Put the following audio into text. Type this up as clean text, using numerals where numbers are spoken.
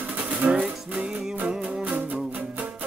Makes me wanna move.